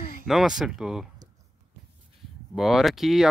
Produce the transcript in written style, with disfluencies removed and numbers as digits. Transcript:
Não acertou. Bora que